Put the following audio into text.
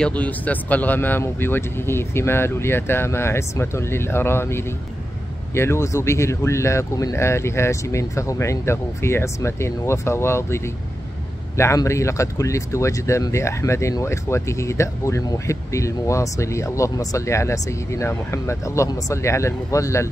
يستسقى الغمام بوجهه، ثمال اليتامى عصمة للأرامل، يلوذ به الهلاك من آل هاشم، فهم عنده في عصمة وفواضل. لعمري لقد كلفت وجدا بأحمد وإخوته، دأب المحب المواصل. اللهم صل على سيدنا محمد، اللهم صل على المظلل.